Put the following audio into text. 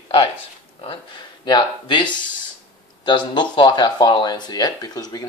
8. Right? Now, this doesn't look like our final answer yet because we can